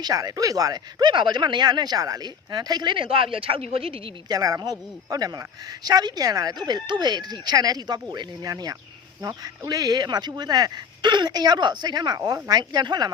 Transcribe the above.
ရှာတယ်တွေ့သွားတယ်တွေ့ပါပေါ့။ကျမနေရအနှံ့ရှာတာလေ။ဟမ်ထိတ်ကလေးတင်သွားပြီးတော့6ကြီးခိုကြီးတီကြီးပြီးပြန်လာတာမဟုတ်ဘူးဟုတ်တယ်မလား။ရှာပြီးပြန်လာတယ်သူ့ဖေ channel ထိသွားပို့တယ်လင်များနှစ်ယောက်နော်ဦးလေးရေအမဖြူပွေးတန်းအိမ်ရောက်တော့စိတ်ထဲမှာဩလိုင်းပြန်ထွက်လာ။